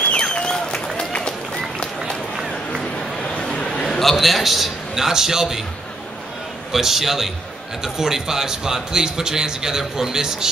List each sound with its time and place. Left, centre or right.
0.2 s applause: centre
0.9 s run: left
2.8 s a sound: centre
4.0 s a man's voice: centre
6.7 s a man's voice: centre